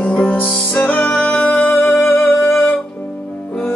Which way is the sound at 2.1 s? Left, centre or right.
Left.